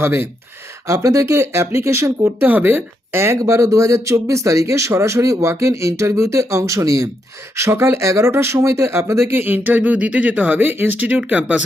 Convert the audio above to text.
হবে। আপনাদেরকে অ্যাপ্লিকেশন করতে হবে 1/12/2024 তারিখে সরাসরি ওয়াক ইন ইন্টারভিউতে অংশ নিয়ে। সকাল 11টার সময়তে আপনাদেরকে ইন্টারভিউ দিতে যেতে হবে ইনস্টিটিউট ক্যাম্পাসে।